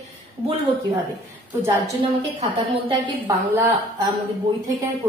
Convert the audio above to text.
বলবো কিভাবে? তো যার জন্য আমাকে খাতার মধ্যে আগে বাংলা আমাদের বই থেকে।